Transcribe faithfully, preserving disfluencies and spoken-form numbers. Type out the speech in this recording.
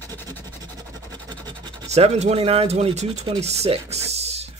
seven twenty-nine, twenty-two, twenty-six.